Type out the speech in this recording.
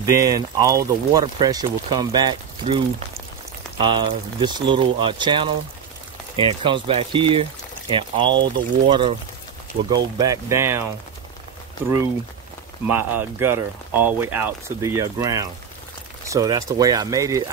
Then all the water pressure will come back through this little channel, and it comes back here, and all the water will go back down through my gutter all the way out to the ground. So that's the way I made it.